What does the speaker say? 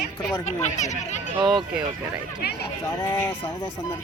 ఇక్కడ వరకు మేము వచ్చాము. Okay okay right. చాలా సరదా సందడి.